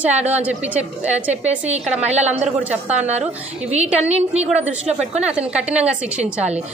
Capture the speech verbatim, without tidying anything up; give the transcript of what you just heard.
అని చెప్పి చెప్పేసి ఇక్కడ మహిళలందరూ కూడా చెప్తా ఉన్నారు. వీటన్నింటినీ కూడా దృష్టిలో పెట్టుకొని అతన్ని కఠినంగా శిక్షించాలి.